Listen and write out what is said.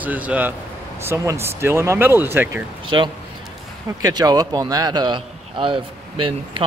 Is someone stealing my metal detector. So I'll catch y'all up on that. I've been